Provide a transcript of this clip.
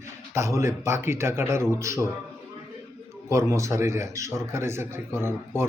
তাহলে বাকি টাকাটার উৎস কর্মচারীরা সরকারি চাকরি করার পর।